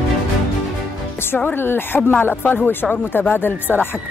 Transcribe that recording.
شعور الحب مع الأطفال هو شعور متبادل بصراحة.